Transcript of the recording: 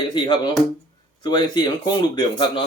จังซี่ครับเนาะ คือว่าจังซี่มันคงรูปเดิมครับเนาะ